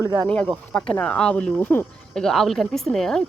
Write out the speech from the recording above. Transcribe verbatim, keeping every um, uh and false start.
కానీ అగో పక్కన ఆవులు, అగో ఆవులు కనిపిస్తున్నాయా?